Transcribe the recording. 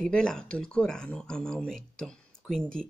Rivelato il Corano a Maometto. Quindi.